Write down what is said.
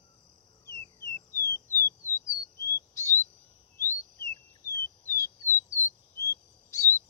(no speech)